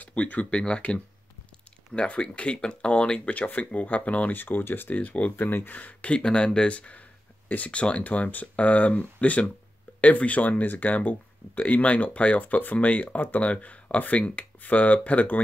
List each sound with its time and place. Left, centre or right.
0.0 s speech: left
2.0 s speech: left
3.3 s speech: left
4.3 s speech: left
4.9 s speech: left
5.3 s speech: left
5.8 s speech: left
7.4 s speech: left
7.7 s speech: left
8.0 s speech: left